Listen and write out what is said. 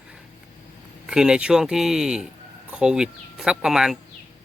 คือในช่วงที่โควิดสักประมาณ